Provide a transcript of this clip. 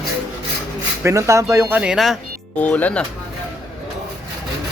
Pinuntahan pa yung kanina. Ulan na.